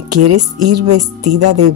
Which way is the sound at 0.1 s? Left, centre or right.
Right.